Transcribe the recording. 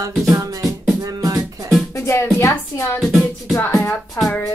L'avait jamais remarqué. Une déviation de petit droit est apparue.